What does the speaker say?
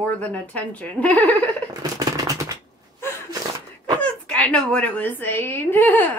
More than attention. That's kind of what it was saying.